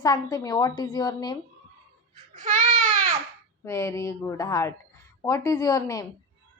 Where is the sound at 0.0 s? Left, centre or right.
Centre.